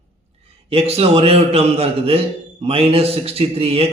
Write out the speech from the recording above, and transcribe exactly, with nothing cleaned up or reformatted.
எக்ஸில் ஒரே ஒரு டேர்ம் தான் இருக்குது minus sixty three X.